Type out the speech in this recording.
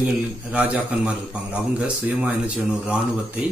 ராஜாக்கன்மார் இருப்பாங்க, அவங்க சுயமா என்ன செய்யணும், ராணுவத்தை.